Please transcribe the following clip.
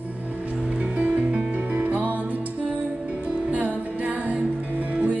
On the turn of a dime.